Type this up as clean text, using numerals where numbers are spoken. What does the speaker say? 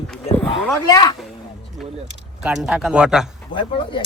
બોલો લ્યા. કંટા. કોટા. ભય પડો.